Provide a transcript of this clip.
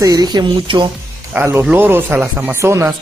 Se dirige mucho a los loros, a las amazonas.